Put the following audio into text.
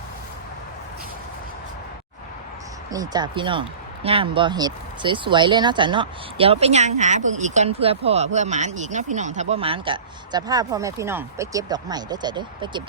นี่จ้ะพี่น้อง งามบ่เห็ดสวยๆเลยเนาะจ้ะเนาะ เดี๋ยวไปย่างหาเพิ่งอีกก่อนเพื่อพ้อเพื่อหมานอีกเนาะพี่น้อง ถ้าบ่หมานก็จะพาพ่อแม่พี่น้องไปเก็บดอกไม้เด้อจ้ะเด้อ ไปเก็บ